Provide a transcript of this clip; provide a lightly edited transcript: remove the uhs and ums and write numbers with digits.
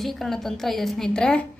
ವಶೀಕರಣ ತಂತ್ರ ಇದೆ ಸ್ನೇಹಿತರೆ.